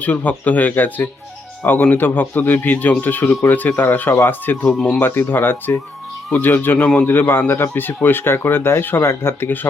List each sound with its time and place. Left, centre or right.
0.0 s speech: left
4.7 s speech: centre
4.9 s speech: left